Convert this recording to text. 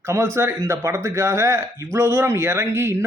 Kamal sir இந்த படத்துக்காக இவ்வளோ தூரம் இறங்கி இன்னும்.